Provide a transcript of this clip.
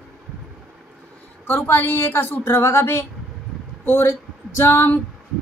करूपाली ये का सूट रवागा बे। और जाम।